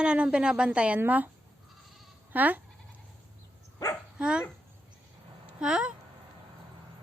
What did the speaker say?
Anong binabantayan mo? Ha? Ha? Ha?